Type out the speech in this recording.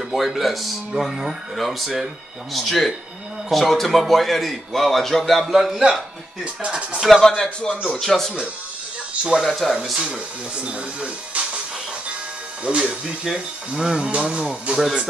Your boy Bless. Don't know. You know what I'm saying? Yeah, man. Straight. Shout to my boy Eddie. Wow, I dropped that blunt now. Still have a next one though, trust me. Two at a time, you see me? Yes, man. Where we at? BK? Don't know. Bread.